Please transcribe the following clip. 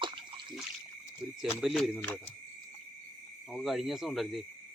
ഒരു ചെമ്പല്ലി വരുന്നുണ്ട് കേട്ടോ. നമുക്ക് കഴിഞ്ഞ ദിവസം ഉണ്ടായിരുന്നേ.